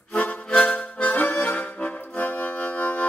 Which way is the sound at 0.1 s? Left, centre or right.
Left.